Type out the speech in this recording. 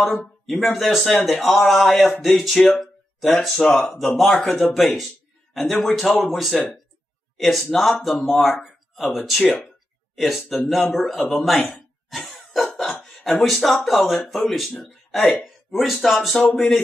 Them. You remember they were saying the RIFD chip? That's the mark of the beast. And then we told them, we said, it's not the mark of a chip. It's the number of a man. And we stopped all that foolishness. Hey, we stopped so many